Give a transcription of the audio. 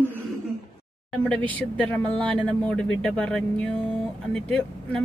നമ്മുടെ വിശുദ്ധ റമളാന് നമ്മോട് വിട പറഞ്ഞു. എന്നിട്ട്.